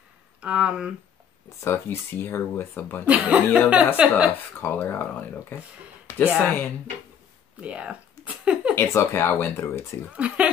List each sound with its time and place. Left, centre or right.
0.4 s speech: centre
1.6 s speech: left
3.1 s speech: centre
4.3 s speech: left
6.0 s a sound: left
7.6 s a sound: centre
8.7 s speech: left
10.1 s speech: centre